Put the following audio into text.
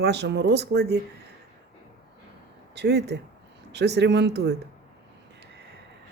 Вашому розкладі, чуєте? Щось ремонтують.